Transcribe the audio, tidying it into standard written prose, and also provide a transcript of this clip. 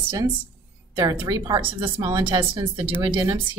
There are three parts of the small intestines, the duodenum's